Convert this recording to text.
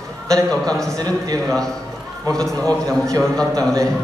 誰かを感動させるっていうのがもう一つの大きな目標だったので。